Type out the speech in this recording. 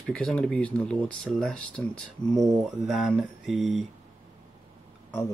Because I'm going to be using the Lord Celestant more than the other